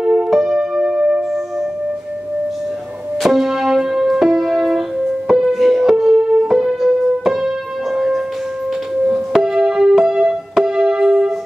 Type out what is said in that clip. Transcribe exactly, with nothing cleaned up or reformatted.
(no speech)